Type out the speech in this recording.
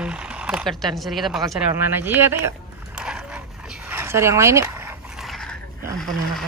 The curtains. Jadi kita bakal cari online aja yuk, yuk. Cari yang lain yuk. Ya ampun, enak.